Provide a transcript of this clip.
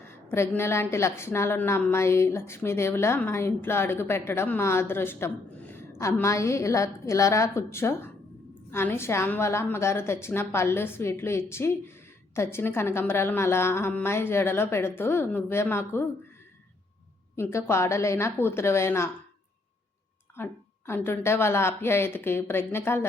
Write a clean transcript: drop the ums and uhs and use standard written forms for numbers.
ప్రజ్ఞ లాంటి లక్షణాలున్న అమ్మాయి లక్ష్మీదేవిలా మా ఇంట్లో అడుగు పెట్టడం మా అదృష్టం. అమ్మాయి ఇలా ఇలా రా కూర్చో అని శ్యామ్ వాళ్ళ అమ్మగారు తెచ్చిన పళ్ళు స్వీట్లు ఇచ్చి తెచ్చిన కనకాంబరాల మాల ఆ అమ్మాయి జడలో పెడుతూ, నువ్వే మాకు ఇంకా కోడలైనా కూతురువైనా అంటుంటే వాళ్ళ ఆప్యాయతకి ప్రజ్ఞ కళ్ళ.